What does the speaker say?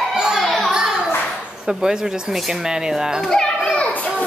The boys were just making Maddie laugh.